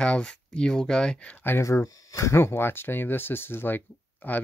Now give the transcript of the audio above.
Have evil guy. I never watched any of this. This is like